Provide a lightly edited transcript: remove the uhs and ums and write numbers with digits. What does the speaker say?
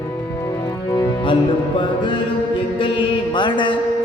அல்லும் பகலும் எங்கள் மன.